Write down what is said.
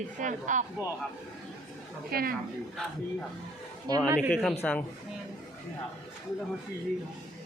เครื่องออก บอกครับ แค่นั้น อ๋ออันนี้คือคำสั่ง แม่น นี่ครับคือเราซี